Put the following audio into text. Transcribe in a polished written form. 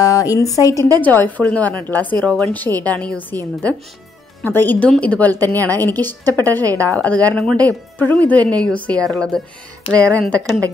ഇൻസൈറ്റിന്റെ joyful എന്ന് പറഞ്ഞിട്ടുള്ള 01 ഷെയ്ഡാണ് യൂസ് ചെയ്യുന്നത്. അപ്പോൾ ഇതും ഇതുപോലെ തന്നെയാണ്, എനിക്ക് ഇഷ്ടപ്പെട്ട ഷെയ്ഡാണ്. അത് കാരണം കൊണ്ട് എപ്പോഴും ഇത് തന്നെ യൂസ് ചെയ്യാറുള്ളത്. വേറെ എന്തൊക്കെ ഉണ്ടെങ്കിലും.